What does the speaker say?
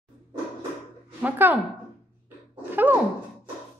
Macau. Hello.